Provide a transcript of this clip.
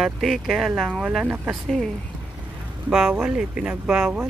Dati, kaya lang wala na kasi. Bawal eh, pinagbawal.